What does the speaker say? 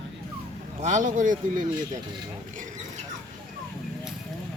ভালো করে তুলে নিয়ে দেখো।